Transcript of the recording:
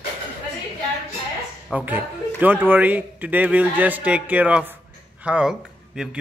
Okay, don't worry. Today we'll just take care of Hulk. We've